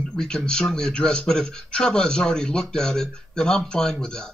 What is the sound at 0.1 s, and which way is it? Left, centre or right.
Speech, centre.